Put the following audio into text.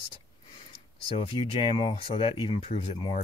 So if you JAML, so that even proves it more.